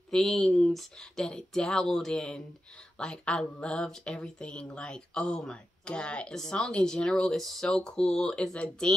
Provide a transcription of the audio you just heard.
Things that it dabbled in. Like, I loved everything. Like, oh my God. The song in general is so cool. It's a